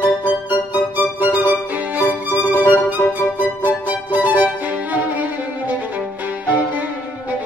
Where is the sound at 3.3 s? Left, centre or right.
Right.